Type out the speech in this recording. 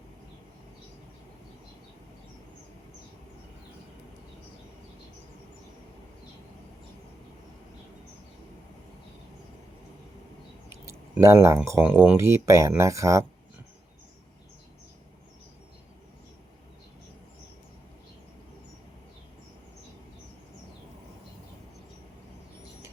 ด้านหลังขององค์ที่ 8 นะครับ